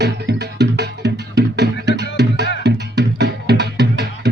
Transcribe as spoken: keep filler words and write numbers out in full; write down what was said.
(no speech)